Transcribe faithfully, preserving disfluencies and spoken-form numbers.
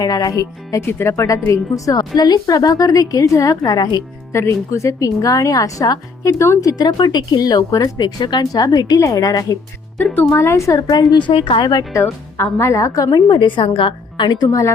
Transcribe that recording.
येणार आहे. या चित्रपटात रिंकूसह ललित प्रभाकर देखील झळकणार आहे. तर रिंकूचे पिंगा आणि आशा हे दोन चित्रपट देखील लवकरच प्रेक्षकांच्या भेटीला येणार आहेत. तर तुम्हाला या सरप्राईज विषयी काय वाटतं, आम्हाला कमेंटमध्ये सांगा आणि तुम्हाला.